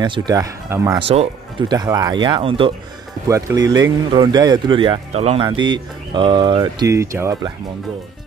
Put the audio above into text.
Sudah masuk, sudah layak untuk buat keliling ronda ya dulur ya. Tolong nanti dijawab lah, monggo.